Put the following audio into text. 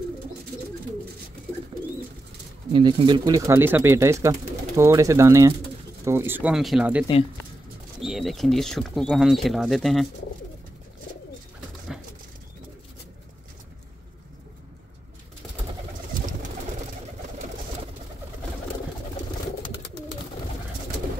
ये देखें बिल्कुल ही खाली सा पेट है इसका, थोड़े से दाने हैं, तो इसको हम खिला देते हैं। ये देखें जी, इस छुटकू को हम खिला देते हैं।